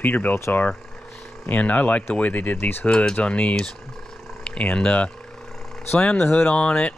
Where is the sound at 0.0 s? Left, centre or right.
Left.